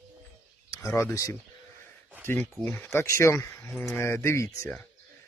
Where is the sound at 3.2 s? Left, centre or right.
Left.